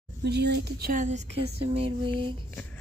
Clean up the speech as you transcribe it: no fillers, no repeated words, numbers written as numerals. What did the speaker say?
Would you like to try this custom-made wig?